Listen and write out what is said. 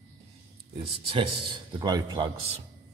is test the glow plugs.